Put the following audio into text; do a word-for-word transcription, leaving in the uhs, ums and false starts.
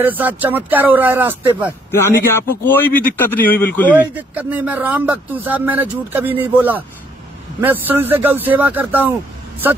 मेरे साथ चमत्कार हो रहा है रास्ते पर। तो यानी कि आपको कोई भी दिक्कत नहीं हुई? बिल्कुल कोई दिक्कत नहीं। मैं राम भक्त हूँ साहब, मैंने झूठ कभी नहीं बोला। मैं शुरू से गौ सेवा करता हूँ। सच।